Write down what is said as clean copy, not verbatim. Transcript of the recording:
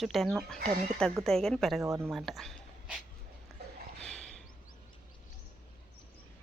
10కి తగ్గుతాయి కానీ పెరగవు అన్నమాట.